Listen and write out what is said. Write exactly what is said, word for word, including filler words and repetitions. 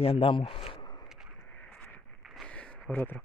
Y andamos por otro.